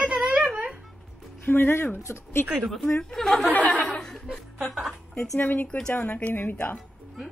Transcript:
大丈夫？ほんまに大丈夫？ちょっと一回動画止める？ちなみにくーちゃんは何か夢見た？